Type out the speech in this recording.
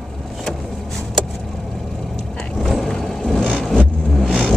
Thanks.